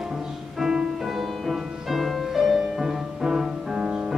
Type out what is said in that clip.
(no speech)